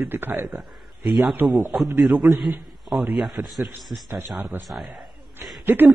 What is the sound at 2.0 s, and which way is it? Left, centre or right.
Speech, centre.